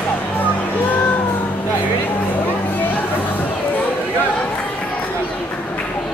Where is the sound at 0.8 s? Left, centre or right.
Left.